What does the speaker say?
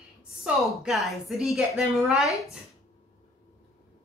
So guys, did he get them right?